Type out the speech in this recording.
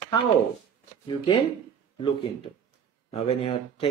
How you can look into. Now when you are